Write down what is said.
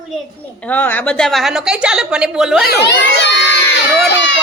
હા, આ બધા વાહનો કઈ ચાલે? પણ એ બોલવાનું રોડ ઉપર.